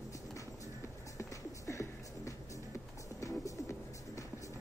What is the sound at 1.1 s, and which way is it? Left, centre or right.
Music, left.